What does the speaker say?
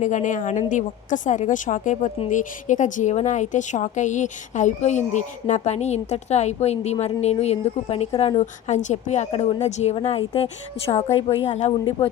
వినగానే ఆనంది ఒక్కసారిగా షాక్ అయిపోతుంది. ఇక జీవన అయితే షాక్ అయ్యి అయిపోయింది, నా పని ఇంతటితో అయిపోయింది, మరి నేను ఎందుకు పనికిరాను అని చెప్పి అక్కడ ఉన్న జీవన అయితే షాక్ అయిపోయి అలా ఉండిపోతుంది.